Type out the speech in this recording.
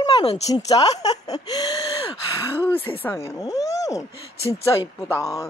8만원 진짜? 아우 세상에. 진짜 이쁘다.